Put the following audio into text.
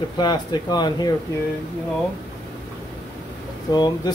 The plastic on here, you know. So this.